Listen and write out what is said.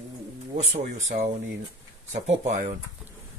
U Osoju sa Popajom.